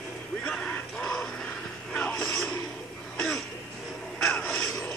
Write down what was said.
We got.